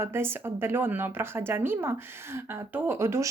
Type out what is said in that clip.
Десь отдалённо проходя мимо, то дуже.